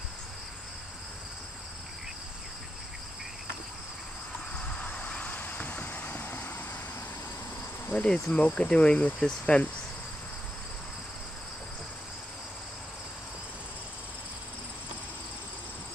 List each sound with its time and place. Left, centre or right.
4.6 s vehicle: left
7.8 s insect: left
8.1 s cricket: left